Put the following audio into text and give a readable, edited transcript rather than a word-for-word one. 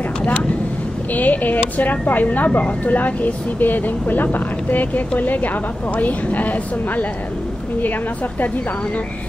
Strada e c'era poi una botola che si vede in quella parte che collegava poi insomma, come dire, una sorta di vano.